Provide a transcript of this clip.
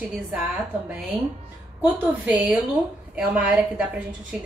Utilizar também. Cotovelo é uma área que dá pra gente utilizar.